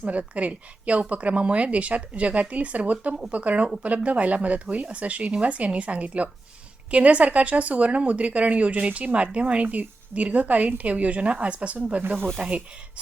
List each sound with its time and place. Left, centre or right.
0.0 s a woman's voice: right